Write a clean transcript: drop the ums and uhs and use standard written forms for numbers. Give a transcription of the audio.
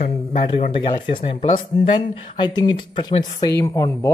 Battery on the Galaxy S9 Plus. Then I think it's pretty much same on both.